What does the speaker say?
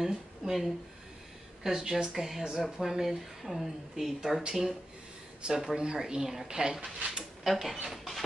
Because Jessica has an appointment on the 13th, so bring her in, okay? Okay.